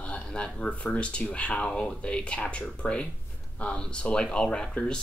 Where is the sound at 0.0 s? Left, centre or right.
Left.